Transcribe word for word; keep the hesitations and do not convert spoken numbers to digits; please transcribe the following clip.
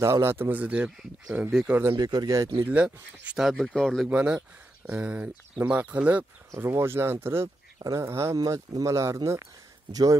Davlatimizni deb bekordan bekorga aytmaydilar. Shu tadbirkorlik mana nima qilib rivojlantirib, ana hamma nimalarni joy.